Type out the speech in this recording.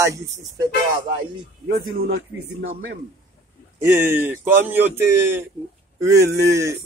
Lajistis fè travay li. Yo di nou nan kwizin nan menm. E kòm yo te rele.